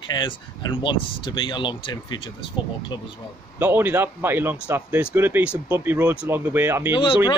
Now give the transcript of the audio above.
Cares and wants to be a long-term future of this football club as well. Not only that, Matty Longstaff, there's going to be some bumpy roads along the way. I mean, he's only